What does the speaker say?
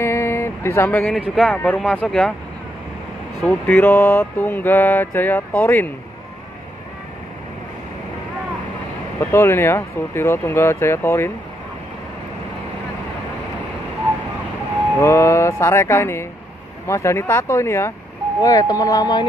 Di samping ini juga baru masuk ya, Sudiro Tunggajaya Torin. Betul ini ya, Sudiro Tunggajaya Torin. Sareka ini, Mas Dani Tato ini ya. Weh, teman lama ini.